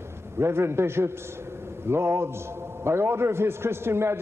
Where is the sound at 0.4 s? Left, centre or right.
Right.